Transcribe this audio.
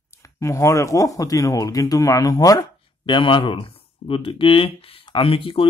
মহৰ একো ক্ষতি নহ'ল, কিন্তু মানুহৰ বেমাৰ হ'ল। গতিকে আমি কি কৰিব?